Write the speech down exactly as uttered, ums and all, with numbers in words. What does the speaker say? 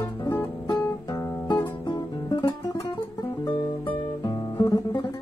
(no speech)